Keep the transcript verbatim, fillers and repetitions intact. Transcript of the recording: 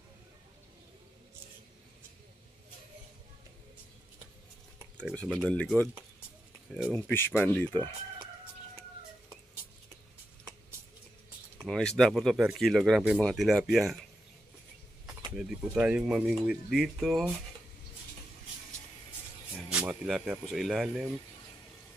Tayo sa bandang likod. Mayroong fish pan dito. Mga isda po to per kilogram po yung mga tilapia. Pwede po tayong mamingwit dito. Ayan, mga tilapia po sa ilalim.